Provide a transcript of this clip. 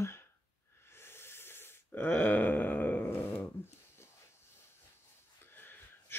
Je